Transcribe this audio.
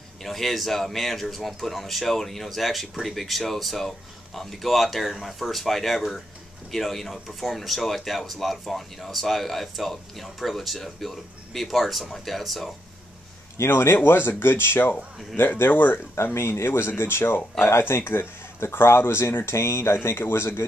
You know, his manager was one putting on the show, and, you know, it was actually a pretty big show. So to go out there in my first fight ever, you know, performing a show like that was a lot of fun, you know. So I felt, you know, privileged to be able to be a part of something like that. So, you know, and it was a good show. Mm-hmm. There were, I mean, it was a good show. Yeah. I think that the crowd was entertained. I think it was a good